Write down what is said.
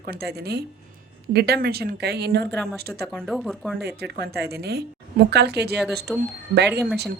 ಇಟ್ಕೊತಾ ಇದ್ದೀನಿ. ಗಿಡ್ಡ ಮೆಣಸಿನ್ಕಾಯಿ 200 ಗ್ರಾಮ್ ಅಷ್ಟು ತಗೊಂಡು ಹುರ್ಕೊಂಡು ಎತ್ತಿಟ್ಕೊತಾ ಇದ್ದೀನಿ. 3/4 ಕೆಜಿ ಆಗೋಷ್ಟು ಬ್ಯಾಡಗಿ ಮೆಣಸಿನ್ಕಾಯಿ.